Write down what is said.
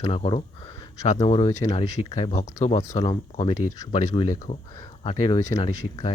করো। 7 নম্বর রয়েছে নারী শিক্ষায় ভক্ত বৎসলম কমিটির সুপারিশগুলি লেখো। 8-এ রয়েছে নারী শিক্ষায়।